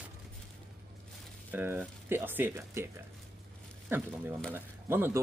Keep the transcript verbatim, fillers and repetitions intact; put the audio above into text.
Ö, a szép lett, tétel. Nem tudom, mi van benne. Vannak.